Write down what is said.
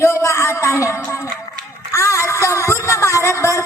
का आता है. आज संपूर्ण भारत भर.